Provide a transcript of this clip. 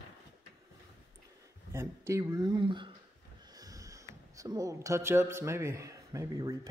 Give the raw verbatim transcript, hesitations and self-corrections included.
Empty room. Some old touch-ups, maybe, maybe repaint.